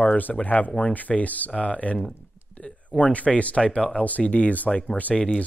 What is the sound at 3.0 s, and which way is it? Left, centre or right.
Speech, left.